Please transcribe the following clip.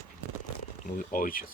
Mój ojciec.